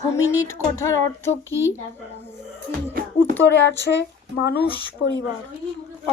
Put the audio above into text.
Hominid কথার অর্থ কী? উত্তরে আছে মানুষ পরিবার।